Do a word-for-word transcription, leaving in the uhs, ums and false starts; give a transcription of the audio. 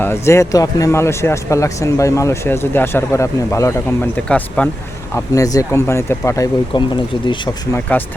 যেহেতু আপনি মালয়েশিয়া আসবার লাগছেন ভাই, মালয়েশিয়া যদি আসার পরে আপনি ভালো একটা কোম্পানিতে কাজ পান, আপনি যে কোম্পানিতে পাঠাইব ওই কোম্পানি যদি সবসময় কাজ।